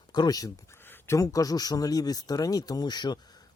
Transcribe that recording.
Коротше, чому кажу, що на лівій стороні? Тому що.